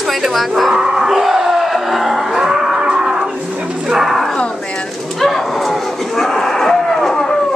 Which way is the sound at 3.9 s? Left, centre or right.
Centre.